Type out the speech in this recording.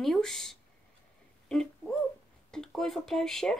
Nieuws. In de kooi van Pluisje.